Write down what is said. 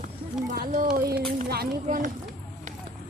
ভালো ওই রানীগঞ্জ।